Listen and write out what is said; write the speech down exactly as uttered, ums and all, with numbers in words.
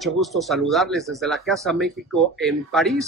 Mucho gusto saludarles desde la Casa México en París.